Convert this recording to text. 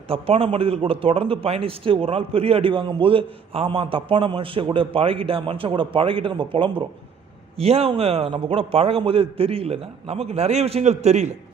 தப்பான மனிதர்கள் கூட தொடர்ந்து பயணிச்சுட்டு ஒரு நாள் பெரிய அடி வாங்கும்போது, ஆமாம் தப்பான மனுஷன் கூட பழகிட்டேன், மனுஷன் கூட பழகிட்டு நம்ம புலம்புறோம். ஏன் அவங்க நம்ம கூட பழகும் போதே தெரியலன்னா, நமக்கு நிறைய விஷயங்கள் தெரியல.